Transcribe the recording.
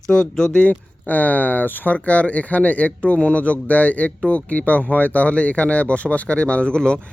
তো যদি সরকার এখানে একটু মনোযোগ দেয়, একটু কৃপা হয়, তাহলে এখানে বসবাসকারী মানুষগুলো।